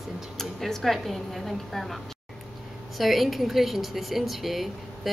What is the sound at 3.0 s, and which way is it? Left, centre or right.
Speech, centre.